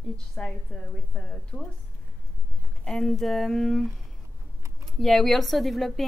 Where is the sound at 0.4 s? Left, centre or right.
Centre.